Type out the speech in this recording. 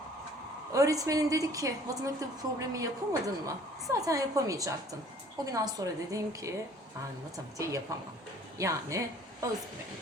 Öğretmenin dedi ki matematikte bu problemi yapamadın mı? Zaten yapamayacaktın. O günden sonra dedim ki ben matematiği yapamam. Yani özgüvenim.